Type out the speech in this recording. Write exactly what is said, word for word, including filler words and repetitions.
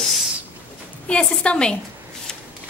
E esses também.